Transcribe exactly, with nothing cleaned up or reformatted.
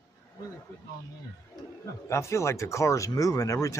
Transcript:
What are they putting on there? I feel like the car's moving every time.